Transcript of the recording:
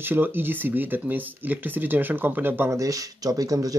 ছিল EGCB, that means Electricity Generation Company of Bangladesh job exam.